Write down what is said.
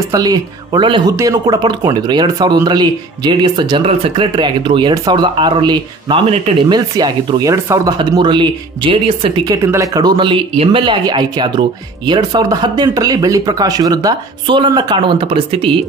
ನಲ್ಲಿ ಒಳ್ಳೊಳ್ಳೆ ಹುದ್ದೆಯನ್ನು ಕೂಡ ಪಡೆದುಕೊಂಡಿದ್ರು. 2001ರಲ್ಲಿ JDS general secretary ಆಗಿದ್ರು, 2006ರಲ್ಲಿ ನಾಮಿನೇಟೆಡ್ MLC ಆಗಿದ್ರು, 2013ರಲ್ಲಿ JDS ticket ಇಂದಲೇ ಕಡೂರಿನಲ್ಲಿ MLA ಆಗಿ ಆಯ್ಕೆಯಾದರು. 2018ರಲ್ಲಿ ಬೆಳ್ಳಿ ಪ್ರಕಾಶ್ ವಿರುದ್ಧ ಸೋಲನ್ನು ಕಾಣುವಂತ ಪರಿಸ್ಥಿತಿ.